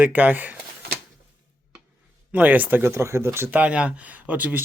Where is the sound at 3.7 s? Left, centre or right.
Right.